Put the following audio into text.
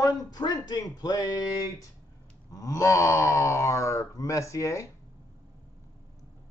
One printing plate, Mark Messier.